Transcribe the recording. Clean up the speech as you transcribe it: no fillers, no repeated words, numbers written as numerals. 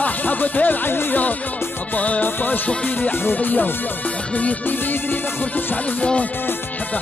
قدام عينيا اما شوفي لي حروبيه خليتني بيجري ما خرجتش عليا. حبه.